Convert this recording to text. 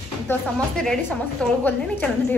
ତ ସମସ୍ତେ ରେଡ଼ି, ସମସ୍ତେ ତଳକୁ ଗଲେଣି। ଚାଲନ୍ତୁ ଟିକେ।